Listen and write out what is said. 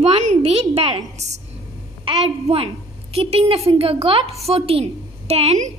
1 bead balance. Add 1. Keeping the finger guard, 14. 10.